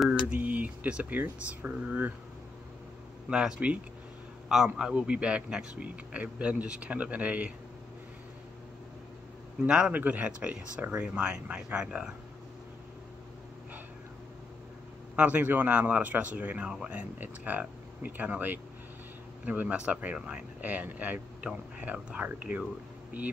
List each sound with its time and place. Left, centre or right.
0.3 s speech: centre
3.3 s a man's voice: centre
4.7 s a man's voice: centre
9.6 s a man's voice: centre
15.1 s speech: centre